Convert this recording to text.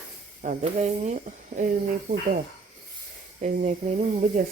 അത് കഴിഞ്ഞ് എഴുന്നേക്കൂട്ടോ. എഴുന്നേക്കുന്നതിന് മുമ്പ് ജസ്റ്റ്.